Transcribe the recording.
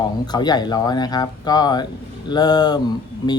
ของเขาใหญ่ร้อยนะครับ ก็เริ่มมี